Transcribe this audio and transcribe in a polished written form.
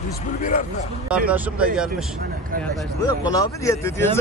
Kardeşim de gelmiş. Bu kulağımı niye tutuyorsun?